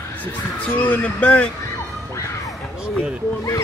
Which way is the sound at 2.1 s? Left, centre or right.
Left.